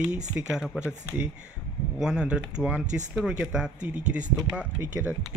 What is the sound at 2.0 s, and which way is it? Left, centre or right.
Speech, centre.